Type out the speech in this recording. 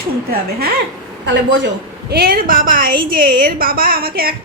শুনতে হবে, হ্যাঁ? তাহলে বোঝো। এর বাবা, এই যে এর বাবা আমাকে এক